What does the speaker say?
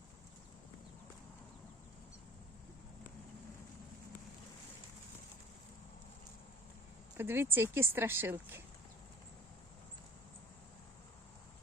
Подивіться, які страшилки.